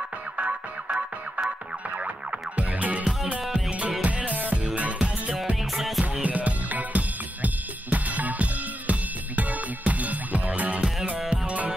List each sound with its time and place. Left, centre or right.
0.4 s music: right
2.0 s music: right
5.6 s music: centre
6.2 s drum kit: right
9.4 s music: right
11.1 s music: right